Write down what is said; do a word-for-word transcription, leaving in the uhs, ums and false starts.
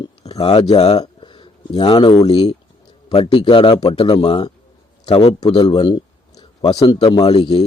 ராஜா, ஞான ஒளி, பட்டிக்காடா பட்டணமா, தவப்புதல்வன், வசந்த மாளிகை.